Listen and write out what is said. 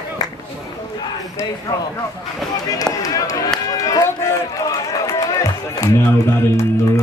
Now batting the